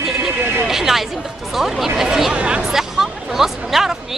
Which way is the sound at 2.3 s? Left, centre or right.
Right.